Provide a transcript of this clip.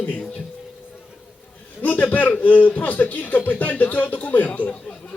Ну тепер просто кілька питань до цього документу.